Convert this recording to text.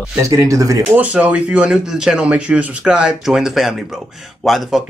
Let's get into the video. Also, if you are new to the channel, make sure you subscribe, join the family, bro. Why the fuck